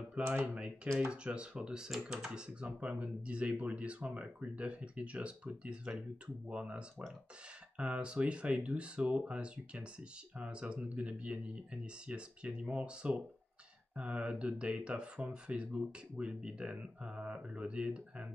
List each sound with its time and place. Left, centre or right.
0.2 s speech: right